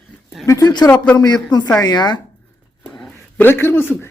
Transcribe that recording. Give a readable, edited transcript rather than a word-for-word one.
Bütün çoraplarımı yırttın sen ya. Bırakır mısın?